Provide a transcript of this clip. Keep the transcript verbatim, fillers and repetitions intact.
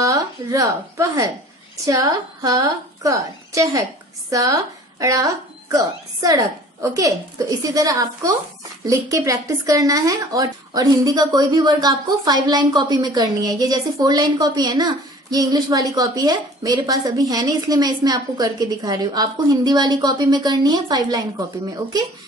र पहर, च ह क चहक, स ड़ क सड़क। ओके, तो इसी तरह आपको लिख के प्रैक्टिस करना है। और और हिंदी का कोई भी वर्क आपको five line copy में करनी है। ये जैसे four line copy है ना, ये इंग्लिश वाली कॉपी है, मेरे पास अभी है नहीं, इसलिए मैं इसमें आपको करके दिखा रही हूँ। आपको हिंदी वाली कॉपी में करनी है, five line copy में। ओके।